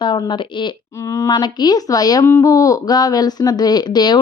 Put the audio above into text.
ఉన్నారు. మనకి స్వయంభూగా వెలిసిన దేవుడు.